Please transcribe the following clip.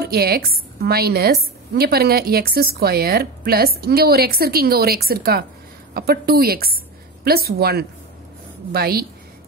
X minus இங்க பாருங்க, X square plus இங்க ஒரு எக்ஸ் இருக்கு, இங்க ஒரு எக்ஸ் இருக்கா? அப்ப 2x plus 1 by.